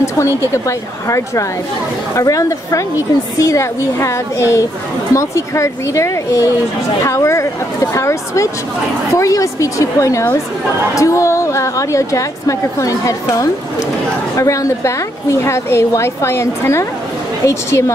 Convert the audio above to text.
20 gigabyte hard drive. Around the front, you can see that we have a multi-card reader, the power switch, 4 USB 2.0s, dual audio jacks, microphone and headphone. Around the back, we have a Wi-Fi antenna, HDMI.